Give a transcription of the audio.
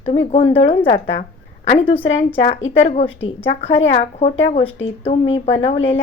तुम्ही गोंधळून जाता आणि दुसऱ्यांच्या इतर गोष्टी, ज्या खऱ्या खोट्या गोष्टी तुम्ही बनवलेल्या.